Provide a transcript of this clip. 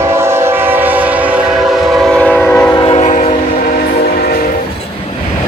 (no speech)